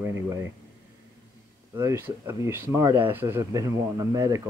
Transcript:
Anyway, for those of you smartasses have been wanting a medical